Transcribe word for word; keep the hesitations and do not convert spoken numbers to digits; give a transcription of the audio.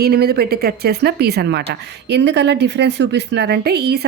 దీని మీద పెట్టి కట్ చేసిన పీస్ అనమాట. ఎందుకలా డిఫరెన్స్ చూపిస్తున్నారంటే ఈ.